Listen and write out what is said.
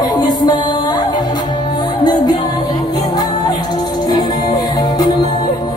You smile, 누가 you are. 두 눈에 눈물.